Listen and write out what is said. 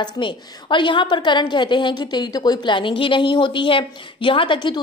में। और यहाँ पर करण कहते हैं कि तेरी तो कोई प्लानिंग ही नहीं होती है, यहाँ तक कि तू।